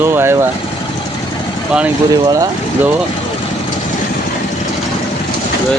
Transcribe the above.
જોવા આવ્યા પાણીપુરી વાળા, જોવો. જોઈ.